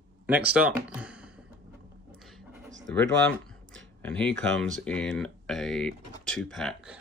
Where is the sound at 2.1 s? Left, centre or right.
Centre.